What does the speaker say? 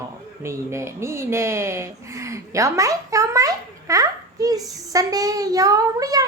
นี่แน่ นี่แน่ ยอมไหมยอมไหมฮะพี่ซันเดย์ยอมหรือยัง?